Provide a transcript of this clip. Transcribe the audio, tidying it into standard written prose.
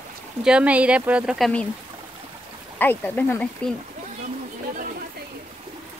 Yo me iré por otro camino. Ay, tal vez no me espino.